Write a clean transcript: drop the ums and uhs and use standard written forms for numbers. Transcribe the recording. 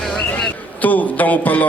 Tu w domu.